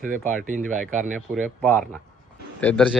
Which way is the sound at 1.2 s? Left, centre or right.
Centre.